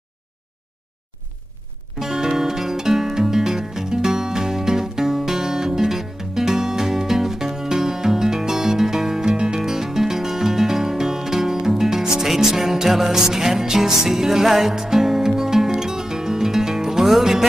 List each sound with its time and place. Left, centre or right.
2.0 s music: centre